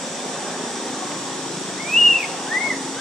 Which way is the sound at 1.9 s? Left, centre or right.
Centre.